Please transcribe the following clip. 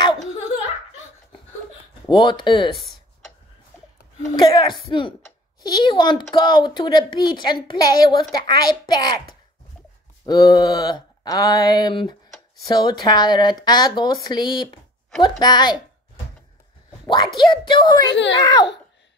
What is? Kirsten, he won't go to the beach and play with the iPad. I'm so tired. I go sleep. Goodbye. What you doing now?